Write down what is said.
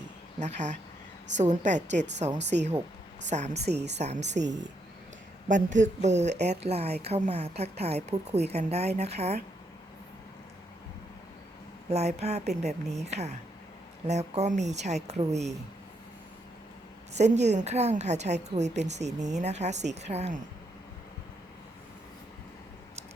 นะคะ 0872463434 บันทึกเบอร์ add ไลน์เข้ามาทักทายพูดคุยกันได้นะคะ ลายผ้าเป็นแบบนี้ค่ะ แล้วก็มีชายครุย เส้นยืนครั่งค่ะ ชายครุยเป็นสีนี้นะคะ สีครั่ง